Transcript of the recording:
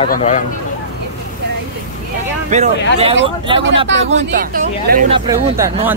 Cuando vayamos. Pero le hago una pregunta. Le hago una pregunta. No.